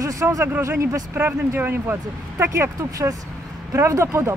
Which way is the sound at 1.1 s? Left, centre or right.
Right.